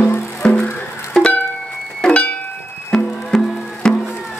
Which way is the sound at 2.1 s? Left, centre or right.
Left.